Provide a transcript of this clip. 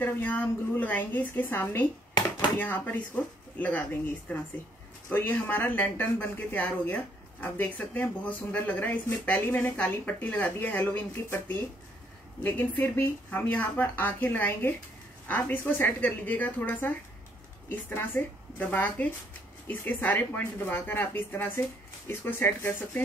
तरफ यहाँ हम ग्लू लगाएंगे इसके सामने और यहाँ पर इसको लगा देंगे इस तरह से। तो ये हमारा लैंटर्न बन के तैयार हो गया। आप देख सकते हैं बहुत सुंदर लग रहा है। इसमें पहले मैंने काली पट्टी लगा दी है हैलोवीन की प्रतीक, लेकिन फिर भी हम यहाँ पर आंखें लगाएंगे। आप इसको सेट कर लीजिएगा थोड़ा सा इस तरह से दबा के, इसके सारे पॉइंट दबाकर आप इस तरह से इसको सेट कर सकते हैं।